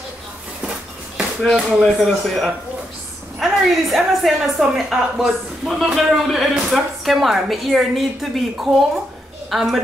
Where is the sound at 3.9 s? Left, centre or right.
Centre.